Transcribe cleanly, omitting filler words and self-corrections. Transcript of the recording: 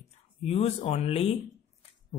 Use only.